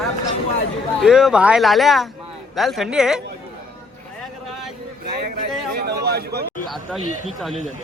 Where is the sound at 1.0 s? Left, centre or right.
Centre.